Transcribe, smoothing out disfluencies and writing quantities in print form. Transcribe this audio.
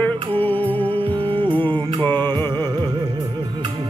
Uma.